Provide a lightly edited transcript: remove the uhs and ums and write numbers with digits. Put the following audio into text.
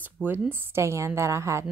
Wooden stand that I had.